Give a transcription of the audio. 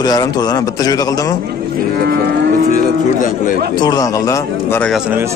4,5 4dan ham bitta joyda qildimi? Bitta joyda 4dan qilyapti. 4dan qildi. Barakasini bersin.